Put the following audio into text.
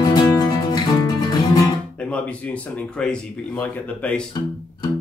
They might be doing something crazy, but you might get the bass.